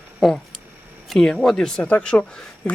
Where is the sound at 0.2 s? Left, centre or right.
Centre.